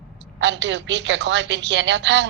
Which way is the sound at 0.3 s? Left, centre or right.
Right.